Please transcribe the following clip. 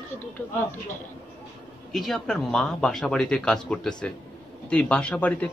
দুটো ভাত উঠে। এই যে আপনার মা বাসা বাড়িতে কাজ করতেছে, তো এই বাসা বাড়িতে।